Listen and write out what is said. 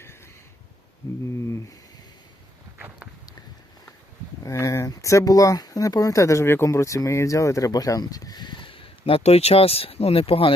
Це була, не пам'ятаю навіть, в якому році ми її взяли, треба глянути. На той час, ну, непогано.